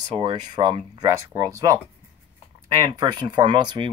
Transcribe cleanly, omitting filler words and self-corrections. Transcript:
Dinosaurs from Jurassic World as well. And first and foremost, we